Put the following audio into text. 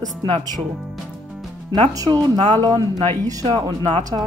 Ist Nacho. Nacho, Nalon, Naisha und Nata